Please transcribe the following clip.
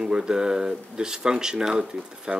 Were the dysfunctionality of the